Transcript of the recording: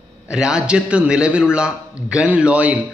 രാജ്യത്ത് നിലവിലുള്ള ഗൺ ലോയിൽ.